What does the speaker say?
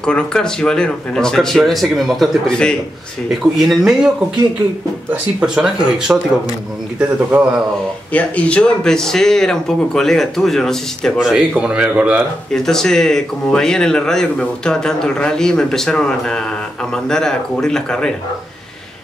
Con Oscar Civalero. Con Oscar Civalero, ese que me mostraste primero. Sí, sí. Y en el medio, ¿con quién? Así, personajes exóticos con quien te haya tocado? Y yo empecé, era un poco colega tuyo, no sé si te acordás. Sí, cómo no me voy a acordar. Y entonces, como veían en la radio que me gustaba tanto el rally, me empezaron a mandar a cubrir las carreras.